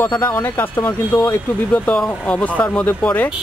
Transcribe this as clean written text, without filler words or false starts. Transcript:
কথাটা অনেক কাস্টমার কিন্তু একটু বিব্রত অবস্থার মধ্যে পড়ে।